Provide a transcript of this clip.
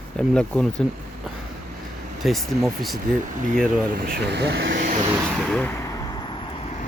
Emlak Konut'un teslim ofisi diye bir yer varmış orada. Şöyle gösteriyor.